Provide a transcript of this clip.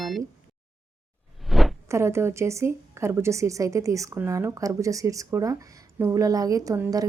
తర్వాత వచ్చేసి కర్బూజా సీడ్స్ అయితే తీసుకున్నాను. కర్బూజా సీడ్స్ కూడా నువ్వులలాగే తొందరగా.